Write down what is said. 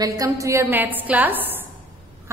Welcome to your maths class.